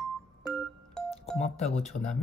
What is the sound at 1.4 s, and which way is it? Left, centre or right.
Speech, left.